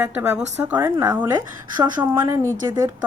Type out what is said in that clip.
একটা ব্যবস্থা করেন, না হলে সসম্মানে নিজেদের।